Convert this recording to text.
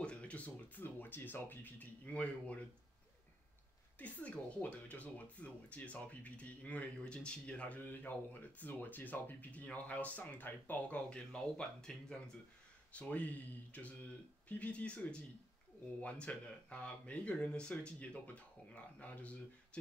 获得就是我自我介绍 PPT，因为我的第四个我获得就是我自我介绍 PPT，因为有一间企业它就是要我的自我介绍 PPT，然后还要上台报告给老板听这样子，所以就是 PPT 设计我完成了。那每一个人的设计也都不同啦，那就是。